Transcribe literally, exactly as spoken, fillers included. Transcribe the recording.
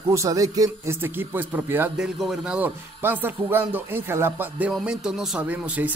Excusa de que este equipo es propiedad del gobernador. Van a estar jugando en Jalapa. De momento no sabemos si ahí